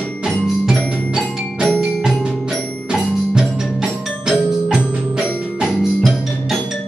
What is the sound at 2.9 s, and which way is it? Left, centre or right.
Music, centre.